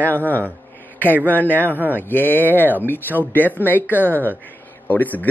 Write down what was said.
Now, huh? Can't run now, huh? Yeah, meet your death maker. Oh, this is a good.